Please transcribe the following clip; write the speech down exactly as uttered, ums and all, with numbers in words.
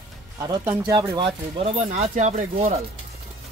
આ રતન છે આપણી વાછરી, બરોબર ને? આ છે આપણે ગોરલ.